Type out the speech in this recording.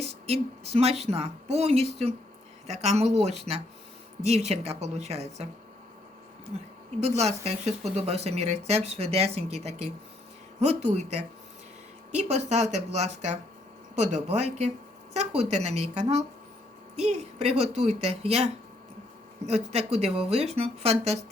І смачна, повністю така молочна дівчинка виходить. І, будь ласка, якщо сподобався мій рецепт, швидесенький такий, готуйте. І поставте, будь ласка, вподобайки, заходьте на мій канал і приготуйте. Я ось таку дивовижну, фантастичну.